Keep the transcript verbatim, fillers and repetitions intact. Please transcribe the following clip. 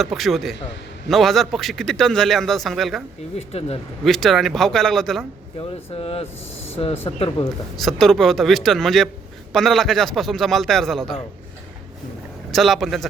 पक्षी होते. हो. नऊ हजार पक्षी किती टन झाले अंदाज सांगता येईल का? ते वीस टन झाले ते. वीस टन. आणि भाव काय लागला त्याला? त्यावेळेस अ, स सत्तर रुपये होता. सत्तर रुपये होता. वीस टन म्हणजे पंधरा लाखाच्या आसपास तुमचा माल तयार झाला होता. हो. चला, आपण त्यांचा.